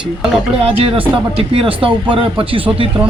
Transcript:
હાલ આપણે આ જે રસ્તા પર, ટીપી રસ્તા ઉપર 2500થી ત્રણ.